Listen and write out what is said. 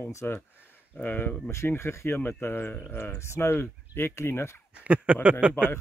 Ons 'n masjien gegee met 'n snow air cleaner wat nou nie baie.